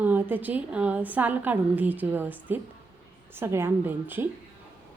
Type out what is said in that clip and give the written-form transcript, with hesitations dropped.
त्याची साल काढून घ्यायची व्यवस्थित सगळ्या आंब्यांची.